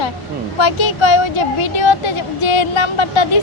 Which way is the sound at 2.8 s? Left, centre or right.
Left.